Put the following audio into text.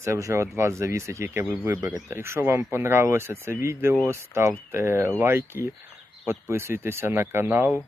Це вже від вас зависить, яке ви виберете. Якщо вам понравилося це відео, ставте лайки, підписуйтеся на канал.